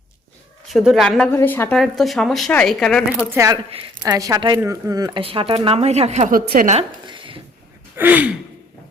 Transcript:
শুধু রান্নাঘরে শাটারের তো সমস্যা, এই কারণে হচ্ছে আর শাটার নামাই রাখা হচ্ছে না।